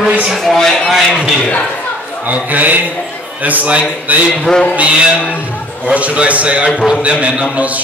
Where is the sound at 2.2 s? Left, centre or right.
Right.